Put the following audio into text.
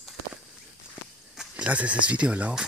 Ich lasse jetzt das Video laufen.